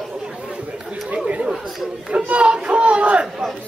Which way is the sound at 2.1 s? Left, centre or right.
Right.